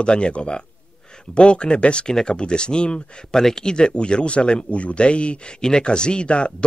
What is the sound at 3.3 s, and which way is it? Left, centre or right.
Speech, centre.